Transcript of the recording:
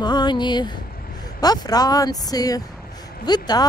Германии, во Франции, в Италии.